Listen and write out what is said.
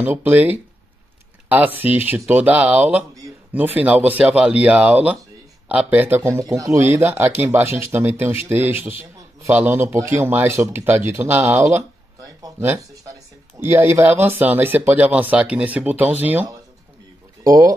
No play, assiste toda a aula. No final você avalia a aula, aperta como concluída. Aqui embaixo a gente também tem os textos falando um pouquinho mais sobre o que está dito na aula, né? E aí vai avançando. Aí você pode avançar aqui nesse botãozinho ou